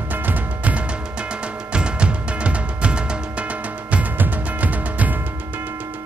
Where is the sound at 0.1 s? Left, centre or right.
Right.